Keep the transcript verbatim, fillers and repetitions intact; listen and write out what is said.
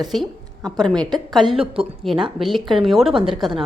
அப்புறமேட்டு கல்லுப்பு, ஏன்னா வெள்ளிக்கிழமையோடு வந்திருக்கிறதுனால.